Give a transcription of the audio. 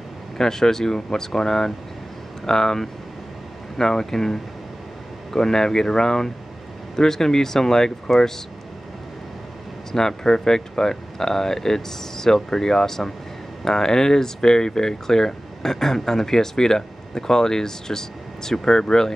Kind of shows you what's going on. Now we can go and navigate around. There is going to be some lag, of course. It's not perfect, but it's still pretty awesome. And it is very, very clear on the PS Vita. The quality is just superb, really.